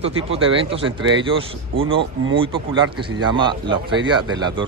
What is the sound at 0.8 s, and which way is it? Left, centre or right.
A man's voice, centre.